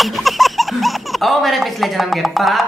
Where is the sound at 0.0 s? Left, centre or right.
Centre.